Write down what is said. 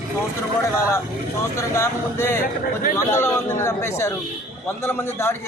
సంవత్సరం కూడా కాల, సంవత్సరం కాకముందే కొద్ది వందల మందిని చంపేశారు, వందల మంది దాడి.